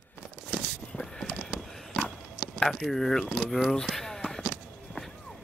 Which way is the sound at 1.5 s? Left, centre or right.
Centre.